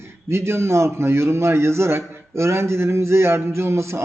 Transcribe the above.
Videonun altına yorumlar yazarak öğrencilerimize yardımcı olması.